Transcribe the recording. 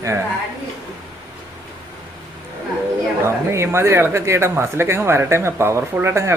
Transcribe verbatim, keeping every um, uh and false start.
അമ്മ ഈ മാതിരി ഇളക്കൊക്കെ ഇട്ടാ മസിലൊക്കെ അങ്ങ് വരട്ടെ, പവർഫുൾ ആയിട്ട് അങ്ങ്.